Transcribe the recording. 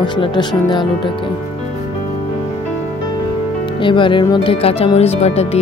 মশলাটার সঙ্গে আলুটাকে। এবার এর মধ্যে কাঁচামরিচ বাটা দিয়ে।